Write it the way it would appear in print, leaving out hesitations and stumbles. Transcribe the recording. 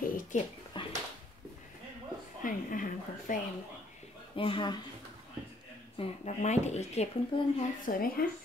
ที่เก็บ ให้อาหารของแฟน เนี่ยค่ะ ดอกไม้ที่เอ๋เก็บเพื่อนๆคะสวยไหมคะ?